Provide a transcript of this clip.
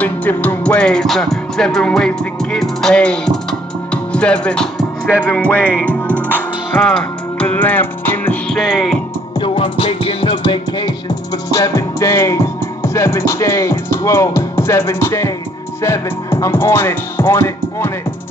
Different ways, 7 ways to get paid. 7 ways, the lamp in the shade. So I'm taking a vacation for 7 days, 7 days, whoa, 7 days, 7. I'm on it, on it, on it.